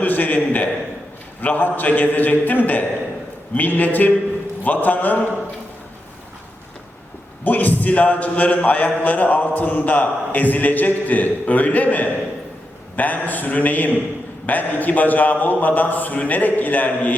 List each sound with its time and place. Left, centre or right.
0.0 s a man's voice: left
7.4 s a man's voice: left